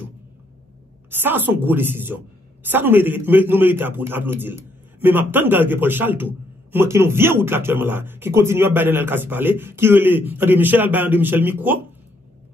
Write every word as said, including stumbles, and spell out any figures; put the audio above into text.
Ça, son gros décision. Ça, nous méritons nous méritons applaudir. Mais maintenant, Gary Paul Charles tout. Moi qui nous vient route là actuellement là, qui continue à bailler Nenel Cassy parler, qui relait André Michel, al André Michel micro.